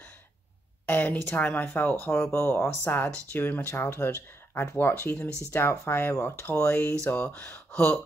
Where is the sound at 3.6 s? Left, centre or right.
Left.